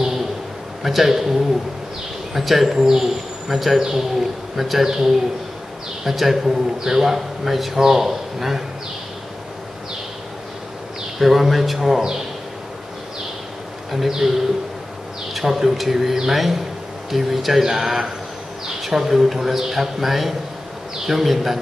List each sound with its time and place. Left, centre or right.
0.8 s a man's voice: centre
11.1 s a man's voice: centre
13.9 s a man's voice: centre
15.3 s a man's voice: centre